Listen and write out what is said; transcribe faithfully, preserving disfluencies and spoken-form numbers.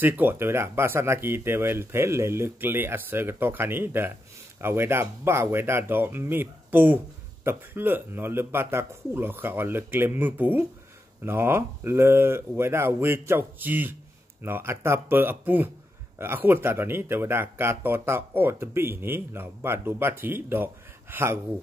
สิโกเตวดาบาสนากีเตเวเพเลลึกเลอเสกตอคานีดาอเวดาบาเวดาดอมีปูตะเพลเนาะเลบาตาคู่ลอคาอเลเกลมือปู เนาะเลเวดาเวเจ้าจี เนาะอัตตาเปอปู อาคูตาตอนนี้แต่เวดากาตอตาออตบีนี่เนาะบาดูบาทีดอฮากู